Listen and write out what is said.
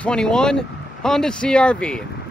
21 Honda CR-V.